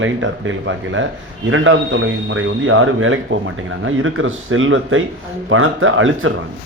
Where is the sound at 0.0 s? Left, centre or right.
Right.